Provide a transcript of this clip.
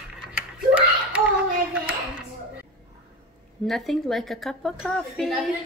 Do I all of it? Nothing like a cup of coffee.